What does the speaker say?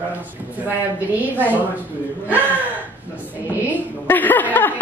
Você vai abrir e vai... Não sei.